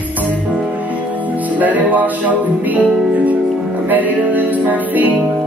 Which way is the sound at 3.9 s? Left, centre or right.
Right.